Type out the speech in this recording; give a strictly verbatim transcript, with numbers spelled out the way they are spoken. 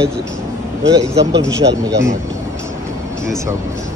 Example Vishal mega mart. ये सब।